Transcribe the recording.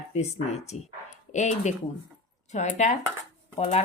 Piece নিয়েছি। এই দেখুন, 6টা কলার।